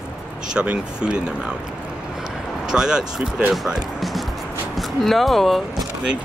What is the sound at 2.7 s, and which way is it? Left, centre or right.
Speech, centre.